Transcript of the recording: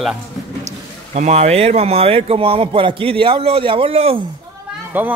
Vamos a ver cómo vamos por aquí, diablo, diablo. ¿Cómo?